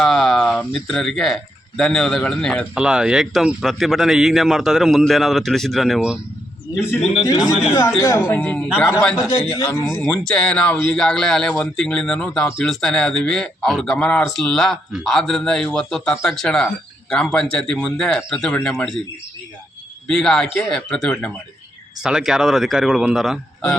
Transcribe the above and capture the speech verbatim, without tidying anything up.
ಮಿತ್ರರಿಗೆ ಧನ್ಯವಾದಗಳನ್ನು ಹೇಳ್ತೀನಿ. ಅಲ್ಲ, ಏಕ್ದಮ್ ಪ್ರತಿಭಟನೆ ಈಗನೇ ಮಾಡ್ತಾ ಇದ್ರೆ ಮುಂದೆ ಏನಾದರೂ ತಿಳಿಸಿದ್ರ ನೀವು? ಗ್ರಾಮ ಪಂಚಾಯತ್ ಮುಂಚೆ ನಾವು ಈಗಾಗಲೇ ಅಲ್ಲೇ ಒಂದು ತಿಂಗಳಿಂದನೂ ನಾವು ತಿಳಿಸ್ತಾನೆ ಅದೀವಿ. ಅವ್ರು ಗಮನ ಹರಿಸಲಿಲ್ಲ. ಆದ್ರಿಂದ ಇವತ್ತು ತತ್ಕ್ಷಣ ಗ್ರಾಮ ಪಂಚಾಯತಿ ಮುಂದೆ ಪ್ರತಿಭಟನೆ ಮಾಡಿದ್ವಿ, ಬೀಗ ಹಾಕಿ ಪ್ರತಿಭಟನೆ ಮಾಡಿದ್ವಿ. ಸ್ಥಳಕ್ಕೆ ಯಾರಾದರೂ ಅಧಿಕಾರಿಗಳು ಬಂದಾರ?